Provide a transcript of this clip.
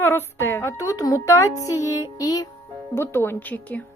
Росте. А тут мутації і бутончики.